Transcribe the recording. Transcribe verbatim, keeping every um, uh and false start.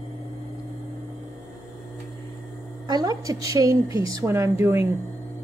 I like to chain piece when I'm doing